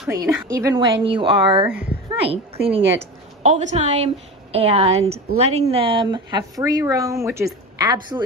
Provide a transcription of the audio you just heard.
Clean. Even when you are cleaning it all the time and letting them have free roam, which is absolutely